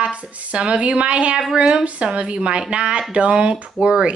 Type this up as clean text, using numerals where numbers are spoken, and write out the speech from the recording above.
Some of you might have room, some of you might not. Don't worry.